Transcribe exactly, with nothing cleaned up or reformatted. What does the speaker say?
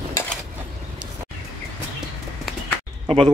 അപ്പോൾ അത്.